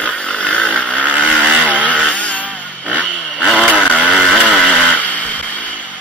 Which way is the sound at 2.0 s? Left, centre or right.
Left.